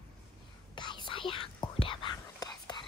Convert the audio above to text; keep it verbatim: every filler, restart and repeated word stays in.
Guys, saya aku udah bangun guys. Sekarang.